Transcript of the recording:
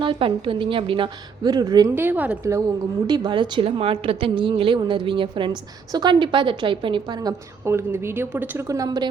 நாள் பண்ணிட்டு வந்தீங்க அப்படின்னா வெறும் 2 வாரத்தில் உங்கள் முடி வளர்ச்சியில் மாற்றத்தை நீங்களே உணர்வீங்க ஃப்ரெண்ட்ஸ். ஸோ கண்டிப்பாக இதை ட்ரை பண்ணி பாருங்கள். உங்களுக்கு இந்த வீடியோ பிடிச்சிருக்கும் நம்புறேன்.